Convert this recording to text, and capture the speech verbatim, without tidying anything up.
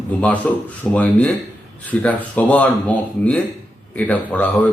দু মাস হোক, সময় নিয়ে সেটা সবার মত নিয়ে এটা করা হবে।